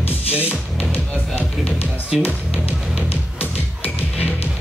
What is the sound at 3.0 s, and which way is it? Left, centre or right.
Music, left.